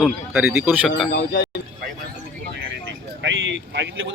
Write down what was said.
खरेदी करू शकता. काही मागितले.